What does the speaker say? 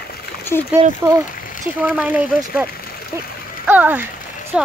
She's beautiful. She's one of my neighbors, but so.